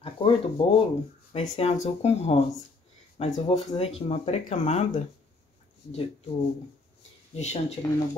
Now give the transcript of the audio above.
A cor do bolo vai ser azul com rosa, mas eu vou fazer aqui uma pré-camada de chantilly no